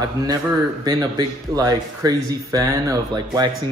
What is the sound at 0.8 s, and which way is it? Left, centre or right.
Speech, centre.